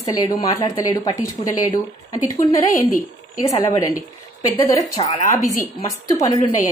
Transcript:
లేడు, మాట్లాడతలేడు, పట్టించుకుంటలేడు అని తిట్టుకుంటున్నారా ఏంది? ఇక చల్లబడండి. పెద్ద దొర చాలా బిజీ, మస్తు పనులున్నాయి.